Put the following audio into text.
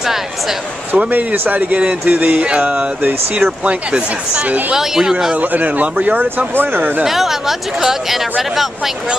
Back. So what made you decide to get into the cedar plank business? Well, you Were you in a lumber yard at some point, or no? No, I love to cook, and I read about plank grilling.